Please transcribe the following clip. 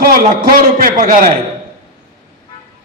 लाखो रुपये पगार आहेत.